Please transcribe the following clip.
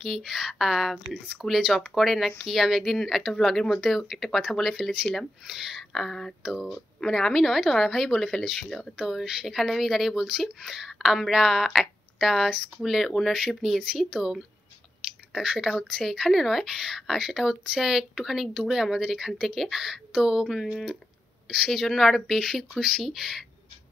কি স্কুলে জব করে নাকি, আমি একদিন একটা ভ্লগের মধ্যে একটা কথা বলে ফেলেছিলাম। তো মানে আমি নয়, তো দাদাভাই বলে ফেলেছিল। তো সেখানে আমি দাঁড়িয়ে বলছি আমরা একটা স্কুলের ওনারশিপ নিয়েছি। তো সেটা হচ্ছে এখানে নয়, আর সেটা হচ্ছে একটুখানি দূরে আমাদের এখান থেকে। তো সেই জন্য আরও বেশি খুশি।